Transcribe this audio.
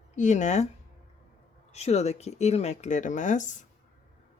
Yine şuradaki ilmeklerimiz.